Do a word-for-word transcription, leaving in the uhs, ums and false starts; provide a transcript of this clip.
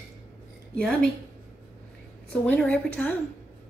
Yummy. It's a winner every time.